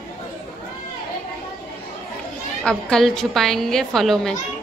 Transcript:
अब कल छुपाएंगे फलों में।